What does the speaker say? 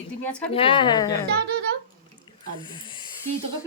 তুই পেঁয়াজ খাবি? হ্যাঁ হ্যাঁ হ্যাঁ। কি তোকে?